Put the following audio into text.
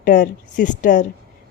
Sister.